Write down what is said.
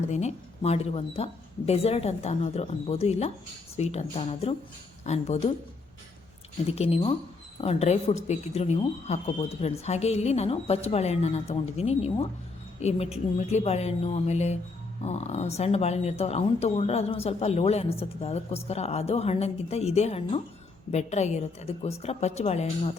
ಮಾಡ್ದೇ ಮಾಡಿರುವಂಥ ಡೆಸರ್ಟ್ ಅಂತ ಅನ್ನೋದ್ರು ಅನ್ಬೋದು, ಇಲ್ಲ ಸ್ವೀಟ್ ಅಂತ ಅನ್ನೋದ್ರು ಅನ್ಬೋದು. ಇದಕ್ಕೆ ನೀವು ಡ್ರೈ ಫ್ರೂಟ್ಸ್ ಬೇಕಿದ್ದರೂ ನೀವು ಹಾಕ್ಕೋಬೋದು ಫ್ರೆಂಡ್ಸ್. ಹಾಗೆ ಇಲ್ಲಿ ನಾನು ಪಚ್ಚ ಬಾಳೆಹಣ್ಣನ್ನು ತೊಗೊಂಡಿದ್ದೀನಿ. ನೀವು ಈ ಮಿಟ್ಲಿ ಬಾಳೆಹಣ್ಣು, ಆಮೇಲೆ ಸಣ್ಣ ಬಾಳೆಹಣ್ಣು ಇರ್ತಾವಲ್ಲ, ಅವ್ನು ತೊಗೊಂಡ್ರೆ ಅದ್ರ ಒಂದು ಸ್ವಲ್ಪ ಲೋಳೆ ಅನಿಸ್ತದೆ. ಅದಕ್ಕೋಸ್ಕರ ಅದು ಹಣ್ಣಿಗಿಂತ ಇದೇ ಹಣ್ಣು ಬೆಟ್ರಾಗಿರುತ್ತೆ. ಅದಕ್ಕೋಸ್ಕರ ಪಚ್ಚ ಬಾಳೆಹಣ್ಣು.